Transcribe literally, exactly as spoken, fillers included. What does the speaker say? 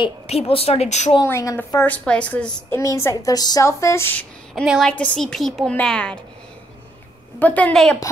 People started trolling in the first place, because it means that they're selfish and they like to see people mad. But then they